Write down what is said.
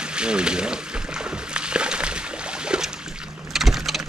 There we go.